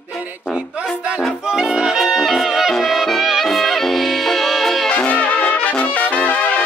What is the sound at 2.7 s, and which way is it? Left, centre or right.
Music, centre.